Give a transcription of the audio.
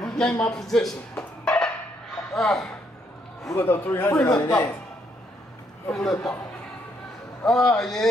Regain my position. We're gonna throw 300 on it. Free lift off. Oh, yeah.